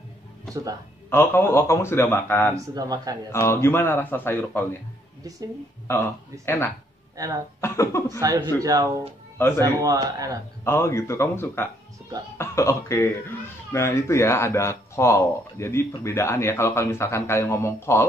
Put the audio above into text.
Sudah. Oh, kamu sudah makan. Sudah makan ya. Oh, gimana rasa sayur kolnya? Di sini. Oh, Di sini. Enak. Enak. Sayur hijau. Oh, sayur. Semua enak. Oh, gitu. Kamu suka? Suka. Oke. Nah, itu ya ada kol. Jadi perbedaan ya kalau misalkan kalian ngomong kol.